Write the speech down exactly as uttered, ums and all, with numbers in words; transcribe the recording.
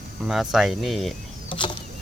มาใส่นี่